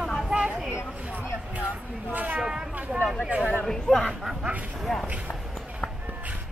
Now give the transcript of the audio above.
Masaje.